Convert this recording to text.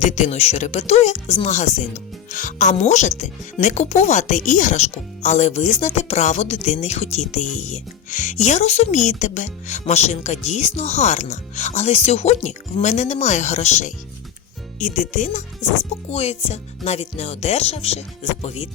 Дитину, що репетує, з магазину. А можете не купувати іграшку, але визнати право дитини хотіти її. Я розумію тебе, машинка дійсно гарна, але сьогодні в мене немає грошей. І дитина заспокоїться, навіть не одержавши заповітний.